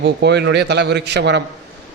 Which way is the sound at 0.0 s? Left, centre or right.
Right.